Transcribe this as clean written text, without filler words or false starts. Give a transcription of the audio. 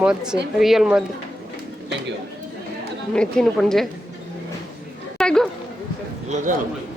મધ છે, રિયલ મધ. Thank you. મેથીનું પણ છે. લાગ્યું.